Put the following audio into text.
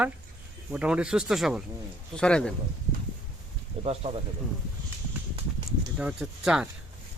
মোটামুটি সুস্থ সবল। সরাই দেন। এই পাঁচটা দেখে দেন। এটা হচ্ছে 4।